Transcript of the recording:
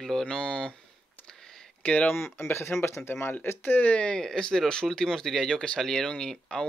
No quedaron, envejecieron bastante mal. Este es de los últimos, diría yo, que salieron y aún.